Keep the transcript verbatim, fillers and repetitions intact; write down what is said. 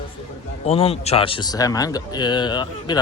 Onun çarşısı hemen e, biraz.